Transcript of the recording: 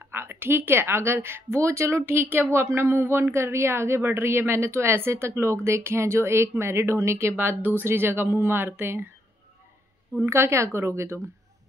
ठीक है, अगर वो चलो ठीक है, वो अपना मूव ऑन कर रही है, आगे बढ़ रही है। मैंने तो ऐसे तक लोग देखे हैं जो एक मैरिड होने के बाद दूसरी जगह मुंह मारते हैं, उनका क्या करोगे तुम?